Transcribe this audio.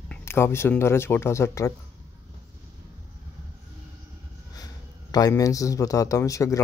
काफ़ी सुंदर है छोटा सा ट्रक। डायमेंशंस बताता हूँ इसका।